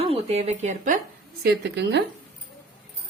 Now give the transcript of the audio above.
உங்க தேவைக்கு ஏற்ப சேர்த்துக்குங்க.